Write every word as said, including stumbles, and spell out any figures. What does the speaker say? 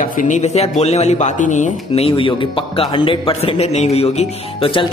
या फिर नहीं। वैसे यार बोलने वाली बात ही नहीं है, नहीं हुई होगी, पक्का हंड्रेड परसेंट नहीं हुई होगी। तो चलते।